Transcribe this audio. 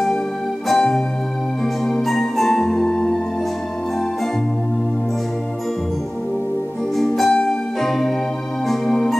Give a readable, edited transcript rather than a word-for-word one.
(no speech)